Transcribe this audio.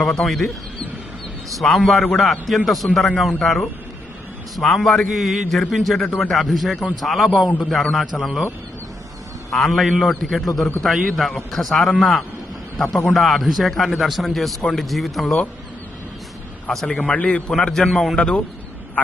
పర్వతం ఇది. స్వామివారు కూడా అత్యంత సుందరంగా ఉంటారు. స్వామివారికి జరిపించేటటువంటి అభిషేకం చాలా బాగుంటుంది అరుణాచలంలో. ఆన్లైన్లో టికెట్లు దొరుకుతాయి. ఒక్కసారన్నా తప్పకుండా అభిషేకాన్ని దర్శనం చేసుకోండి జీవితంలో. అసలు ఇక మళ్ళీ పునర్జన్మ ఉండదు.